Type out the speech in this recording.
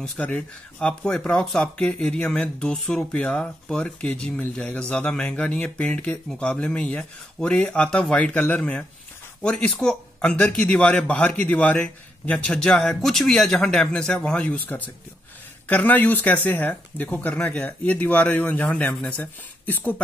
इसका रेट आपको अप्रॉक्स आपके एरिया में 200 रुपया पर केजी मिल जाएगा, ज्यादा महंगा नहीं है, पेंट के मुकाबले में ही है। और ये आता व्हाइट कलर में है और इसको अंदर की दीवारें, बाहर की दीवारें या छज्जा है, कुछ भी है जहां डैम्पनेस है वहां यूज कर सकते हो। करना यूज कैसे है, देखो करना क्या है, ये दीवार है जहां डैम्पनेस है, इसको।